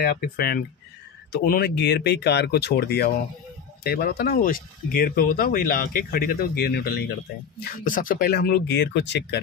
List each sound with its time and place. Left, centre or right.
0.0 s speech: left